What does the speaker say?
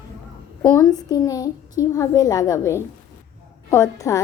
কোন স্কিনে কিভাবে লাগাবে, অর্থাৎ।